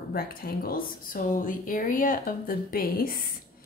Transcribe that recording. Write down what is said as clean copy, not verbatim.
Rectangles. So the area of the base